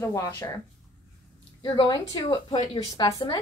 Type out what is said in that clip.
The washer. You're going to put your specimen.